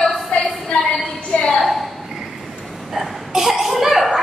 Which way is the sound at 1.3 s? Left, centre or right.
Left.